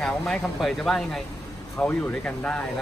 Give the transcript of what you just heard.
เหงาไหมคำเปยจะว่ายังไงเขาอยู่ด้วยกันได้